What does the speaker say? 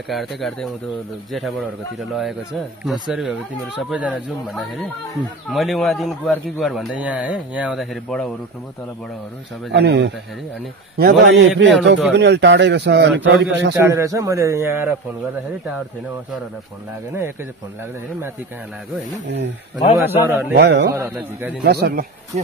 काट्दै काट्दै उँधो जेठा बडाहरूकोतिर लगेको छ। जसरी भए पनि तिमीहरू सबैजना जाउँ भन्दाखेरि मैले उहाँदेखि गुहार कि गुहार भन्दा यहाँ आएँ। यहाँ आउँदाखेरि बडाहरू उठ्नुभयो, तल बडाहरू सबैजना उठ्दाखेरि अनि यहाँ त अनि फेरि चौकी पनि अलिक टाढै रहेछ, अनि प्रहरी प्रशासन टाढै रहेछ। मैले यहाँ आएर फोन गर्दाखेरि टावर थिएन, उहाँ सरहरूलाई फोन लागेन, एकैचोटि फोन लाग्दाखेरि माथि कहाँ लाग्यो होइन, अनि उहाँ सरहरूलाई झिकाइदिनु। ल सर, ल।